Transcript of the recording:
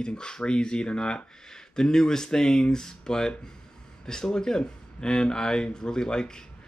Anything crazy. They're not the newest things, but they still look good. And I really like